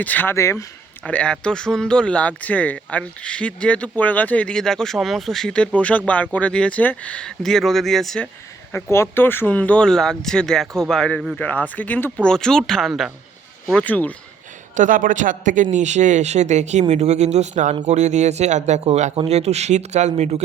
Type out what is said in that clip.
ছাদে আর এত সুন্দর লাগছে। আর শীত যেহেতু পড়ে গেছে, এদিকে দেখো সমস্ত শীতের পোশাক বার করে দিয়েছে, দিয়ে রোদে দিয়েছে। আর কত সুন্দর লাগছে দেখো বাইরের ভিউটা। আজকে কিন্তু প্রচুর ঠান্ডা, প্রচুর। তো তারপরে ছাদ থেকে নিচে এসে দেখি মিঠুকে কিন্তু স্নান করিয়ে দিয়েছে। আর দেখো এখন যেহেতু শীতকাল, মিঠুকে।